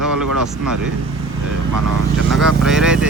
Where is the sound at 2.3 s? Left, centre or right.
Centre.